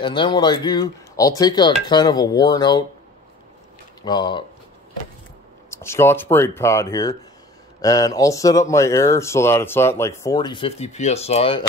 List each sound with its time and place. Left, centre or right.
0.0 s speech: centre
4.0 s speech: centre
5.7 s speech: centre